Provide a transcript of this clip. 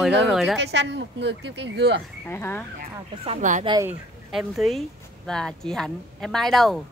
Rồi đó, rồi đó. Cây xanh, một người kêu cây gừa. Hả? Và đây em Thúy và chị Hạnh. Em Mai đâu?